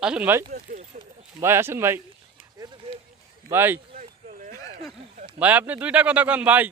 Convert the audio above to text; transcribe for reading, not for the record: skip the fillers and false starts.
আসেন ভাই, ভাই আসেন ভাই, ভাই ভাই আপনি দুইটা কথা কন ভাই।